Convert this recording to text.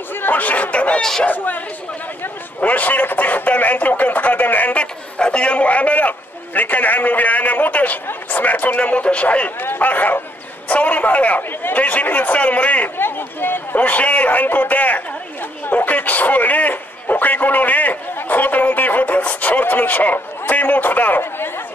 كلشي خدام عند الشعب. واش الا كنتي خدام عندي وكنتقادم من عندك، هذه هي المعاملة اللي كنعاملوا بها. نموذج، سمعتوا النموذج حي آخر. تصوروا معايا كيجي الإنسان مريض وجاي عنده داء وكيكشفوا عليه وكيقولوا ليه خذ rendez-vous ديال 6 شهور 8 شهور، تيموت في دارو.